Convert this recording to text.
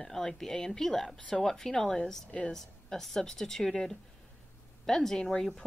Like the A&P lab. So what phenol is, is a substituted benzene where you